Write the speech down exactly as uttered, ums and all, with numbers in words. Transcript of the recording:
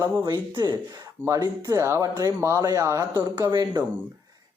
அளவு வைத்து மடித்து அவற்றை மாலையாக தொடுக்க வேண்டும்.